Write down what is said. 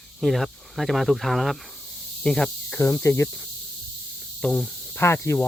นี่แหละครับ น่าจะมาถูกทางแล้วครับ นี่ครับ เคิร์มจะยึด ตรงผ้าจีว